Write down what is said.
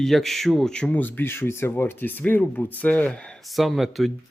Якщо чому збільшується вартість виробу, це саме тоді.